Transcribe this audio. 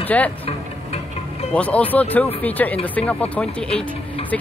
Jet was also too featured in the Singapore 28